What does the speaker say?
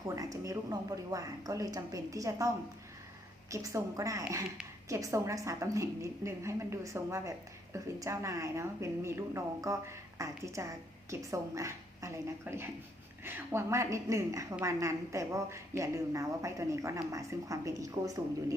คนอาจจะมีลูกน้องบริวารก็เลยจำเป็นที่จะต้อง เก็บทรงก็ได้ เก็บทรงรักษาตำแหน่งนิดนึงให้มันดูทรงว่าแบบเออเป็นเจ้านายเนาะเป็นมีลูกน้องก็อาจที่จะเก็บทรงอะอะไรนะก็เรียก วางมาดนิดหนึ่งอะประมาณนั้น แต่ว่าอย่าลืมนะว่าไพ่ตัวนี้ก็นำมาซึ่งความเป็นอีโก้สูงอยู่นิด